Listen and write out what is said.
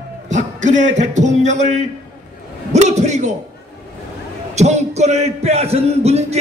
박근혜 대통령을 무너뜨리고 정권을 빼앗은 문재인.